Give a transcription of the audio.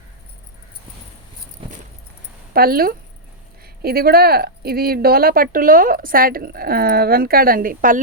పళ్ళు ఇది కూడా, ఇది డోలా పట్టులో satin run card అండి. పళ్ళు.